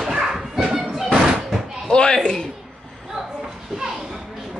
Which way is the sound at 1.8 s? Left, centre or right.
Centre.